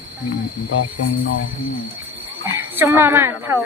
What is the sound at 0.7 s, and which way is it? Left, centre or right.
Speech, left.